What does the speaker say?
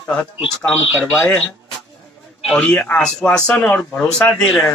तहत कुछ काम करवाए हैं और ये आश्वासन और भरोसा दे रहे हैं।